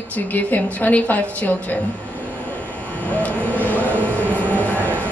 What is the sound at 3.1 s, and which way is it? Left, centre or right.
Vehicle, left.